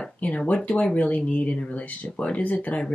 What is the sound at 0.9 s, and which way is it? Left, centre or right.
Speech, left.